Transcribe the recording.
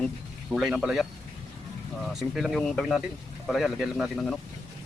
Gulay ng palaya. Simple lang yung gawin natin. Palaya, lagyan lang natin ng ano.